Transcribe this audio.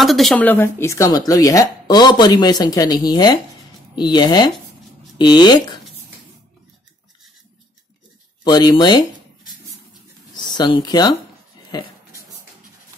तो दशमलव है, इसका मतलब यह अपरिमेय संख्या नहीं है, यह एक परिमेय संख्या है।